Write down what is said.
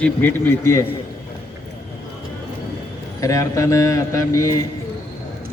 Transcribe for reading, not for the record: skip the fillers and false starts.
भेट मिळते. खऱ्या अर्थानं आता मी.